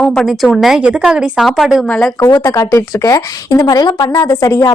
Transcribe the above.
பண்ணிச்சு உன்னை, எதுக்காகடி சாப்பாடு மேல கோவத்தை காட்டிட்டு இருக்க, இந்த மாதிரி எல்லாம் பண்ணாத சரியா?